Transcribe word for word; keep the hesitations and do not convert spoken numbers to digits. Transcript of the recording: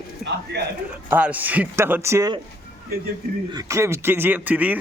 আর সিটটা হচ্ছে কে কেজিএফ থ্রির।